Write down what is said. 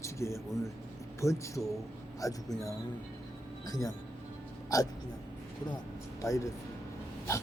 측에 오늘 펀치로 아주 그냥 아주 그냥 코로나 바이러스.